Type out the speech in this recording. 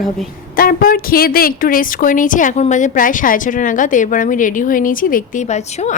হবে। তারপর খেয়ে দিয়ে একটু রেস্ট করে নিয়েছি। এখন বাজে প্রায় 6:30 নাগাদ। এরপর আমি রেডি হয়ে নিয়েছি, দেখতেই পাচ্ছ।